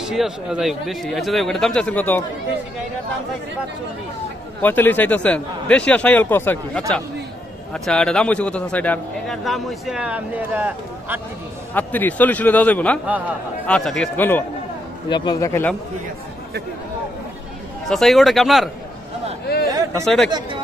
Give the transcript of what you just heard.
যাই হোক দেশি। আচ্ছা যাই হোক, এটা দাম চাইছেন কত? 45 চাইতেছেন। দেশি আর সাইকেল ক্রস আর কি। আচ্ছা আচ্ছা, এটা দাম হয়েছে কত চাচা এটার? এটার দাম হইছে আপনার 38। 38, 40 হলে দেওয়া যাবে না? হ্যাঁ। আচ্ছা ঠিক আছে, ধন্যবাদ। এই যে আপনাদের দেখাইলাম। চাচা এই গরুটা কি আপনার? চাচা এটা?